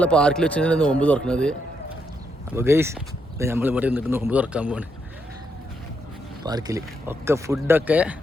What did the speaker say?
പാർക്കിൽ വെച്ചിട്ടാണ് നോമ്പ് തുറക്കുന്നത്. അപ്പോൾ ഗൈസ്, നമ്മളിവിടെ നിന്നിട്ട് നോമ്പ് തുറക്കാൻ പോവാണ്. പാർക്കിൽ ഒക്കെ ഫുഡൊക്കെ.